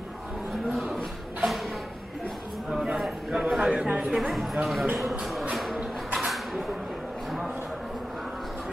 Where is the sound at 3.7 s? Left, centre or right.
Right.